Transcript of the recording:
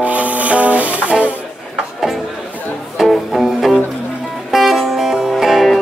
(no speech)